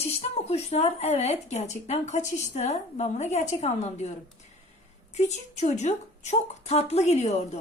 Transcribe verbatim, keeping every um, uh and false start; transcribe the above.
Kaçıştı mı kuşlar? Evet, gerçekten kaçıştı. Ben buna gerçek anlam diyorum. Küçük çocuk çok tatlı geliyordu.